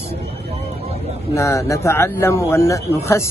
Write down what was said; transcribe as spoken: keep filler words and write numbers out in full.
نتعلم ونخصص.